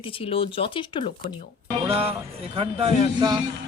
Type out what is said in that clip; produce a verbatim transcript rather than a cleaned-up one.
ছিল যথেষ্ট লক্ষণীয়। ওরা এখানটায় একটা।